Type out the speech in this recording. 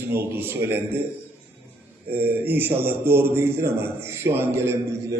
Olduğu söylendi. İnşallah doğru değildir ama şu an gelen bilgiler.